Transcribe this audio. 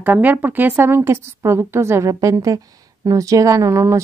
Cambiar, porque ya saben que estos productos de repente nos llegan o no nos